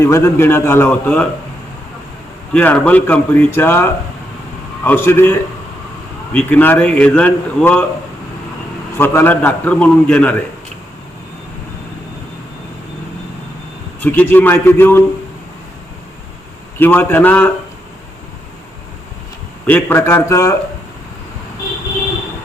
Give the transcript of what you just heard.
निवेदन देण्यात आलं होतं की हर्बल कंपनीच्या औषधे विकणारे एजंट व स्वतःला डॉक्टर म्हणून घेणारे चुकीची माहिती देऊन किंवा त्यांना एक प्रकारचं.